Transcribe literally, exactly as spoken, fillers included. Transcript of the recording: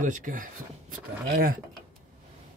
Вторая.